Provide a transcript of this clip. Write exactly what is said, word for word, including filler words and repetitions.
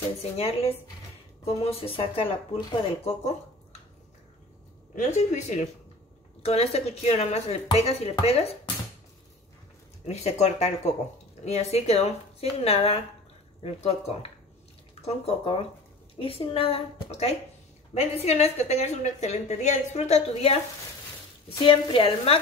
Enseñarles cómo se saca la pulpa del coco. No es difícil. Con este cuchillo nada más le pegas y le pegas y se corta el coco. Y así quedó sin nada el coco. Con coco y sin nada, ¿ok? Bendiciones, que tengas un excelente día. Disfruta tu día siempre al máximo.